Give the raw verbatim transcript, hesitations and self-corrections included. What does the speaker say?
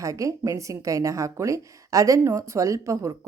ಹಾಗೆ ಮೆಣಸಿನ್ಕಾಯಿನ ಹಾಕ್ಕೊಳ್ಳಿ. ಅದನ್ನು ಸ್ವಲ್ಪ ಹುರ್ಕೊ.